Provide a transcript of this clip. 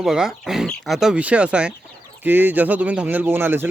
बघा, आता विषय असा आहे की जसं तुम्ही थंबनेल बघून आले असेल.